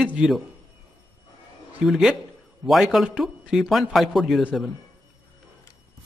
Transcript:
Is 0. So you will get y equals to 3.5407.